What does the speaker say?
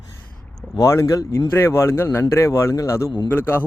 வாழுங்கள், இன்றே வாழுங்கள், நன்றே வாழுங்கள். அதுவும் உங்களுக்காக.